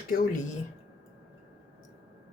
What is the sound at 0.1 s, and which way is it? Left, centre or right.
Speech, left.